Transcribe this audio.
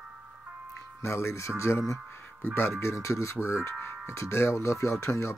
Now, ladies and gentlemen, we about to get into this word. And today I would love for y'all to turn your